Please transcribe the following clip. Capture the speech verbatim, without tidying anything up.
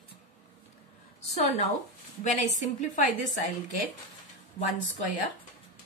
So now when I simplify this, I will get one square.